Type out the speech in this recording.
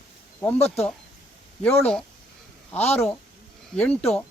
9 7 6 8.